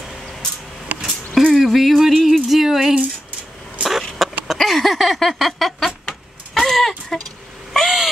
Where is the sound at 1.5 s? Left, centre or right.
Centre.